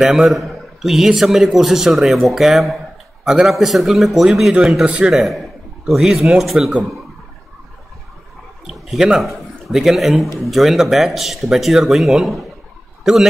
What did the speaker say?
Grammar, तो ये सब मेरे कोर्सेज चल रहे हैं, वोकैब। अगर आपके सर्कल में कोई भी है जो इंटरेस्टेड है तो he is most welcome, ठीक है ना। They can join the batch, तो batches are going on. देखो।